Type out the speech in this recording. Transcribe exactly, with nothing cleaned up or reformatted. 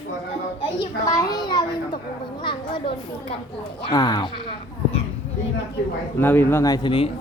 แล้วหยิบไปให้นาวินตกลงไปข้างล่างก็โดนผีกัดเลย อ้าว นาวินว่าไงทีนี้